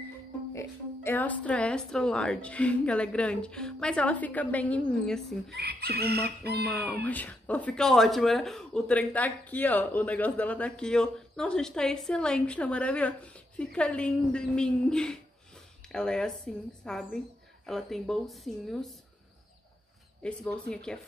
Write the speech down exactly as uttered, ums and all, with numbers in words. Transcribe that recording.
É extra, extra large, ela é grande, mas ela fica bem em mim, assim, tipo uma, uma, uma... Ela fica ótima, né? O trem tá aqui, ó, o negócio dela tá aqui, ó. Não, gente, tá excelente, tá maravilhosa. Fica lindo em mim. Ela é assim, sabe? Ela tem bolsinhos. Esse bolsinho aqui é